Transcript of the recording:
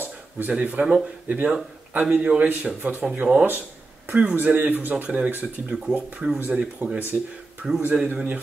Vous allez vraiment, eh bien, améliorer votre endurance. Plus vous allez vous entraîner avec ce type de cours, plus vous allez progresser, plus vous allez devenir